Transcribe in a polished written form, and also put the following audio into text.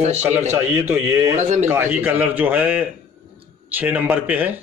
Colour चाहिए तो ये काही कलर जो है 6 नंबर पे है।